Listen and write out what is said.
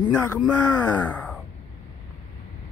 Knock 'em out.